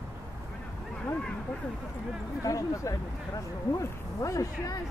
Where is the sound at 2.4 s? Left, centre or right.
Left.